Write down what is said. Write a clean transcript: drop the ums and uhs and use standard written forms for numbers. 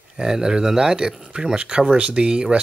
And other than that, it pretty much covers the rest.